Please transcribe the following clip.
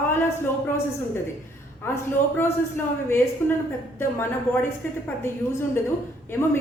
చాలా slow process ఉంటుంది. ఆ స్లో ప్రాసెస్లో అవి వేసుకున్న పెద్ద మన బాడీస్కి అయితే పెద్ద యూజ్ ఉండదు ఏమో.